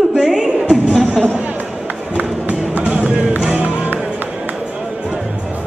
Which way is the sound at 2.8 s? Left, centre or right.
Right.